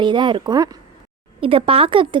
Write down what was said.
தான் இருக்கும். இதை பார்க்கறதுக்கு.